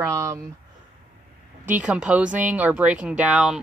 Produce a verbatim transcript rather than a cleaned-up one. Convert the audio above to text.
From decomposing or breaking down.